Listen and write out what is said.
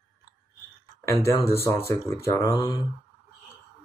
And then the short circuit current.